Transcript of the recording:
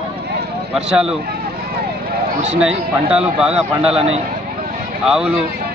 వర్షాలు కురిసినాయి, పంటలు బాగా పండాలని, ఆవులు.